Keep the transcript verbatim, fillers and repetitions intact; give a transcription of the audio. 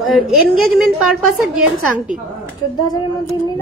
Engagement পারপাসের gents আংটি। চোদ্দ হাজারের মধ্যে এমনি।